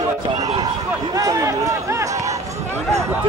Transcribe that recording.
Cyane rwose niba utabemera ariko.